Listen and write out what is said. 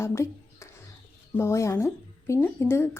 Fabric ബോയാണ്. പിന്നെ ഇത്.